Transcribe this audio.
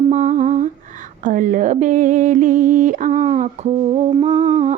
અલબેલી આંખોમાં.